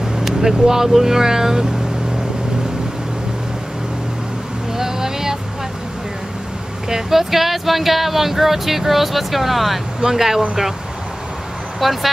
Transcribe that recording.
Like wobbling around. Let me ask a question here. Okay. Both guys, one guy, one girl, two girls, what's going on? One guy, one girl. One fat.